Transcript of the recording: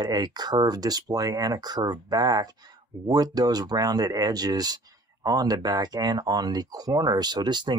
A curved display and a curved back with those rounded edges on the back and on the corners. So this thing